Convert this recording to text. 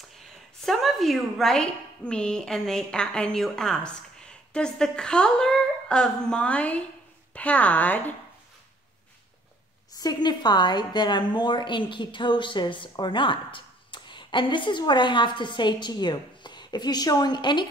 Some of you write me and you ask, does the color of my pad signify that I'm more in ketosis or not? And this is what I have to say to you. If you're showing any